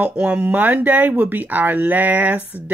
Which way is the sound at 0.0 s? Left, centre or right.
Centre.